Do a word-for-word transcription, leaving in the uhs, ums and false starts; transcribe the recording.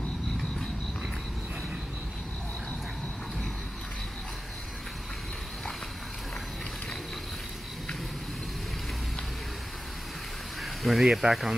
We're gonna get back on.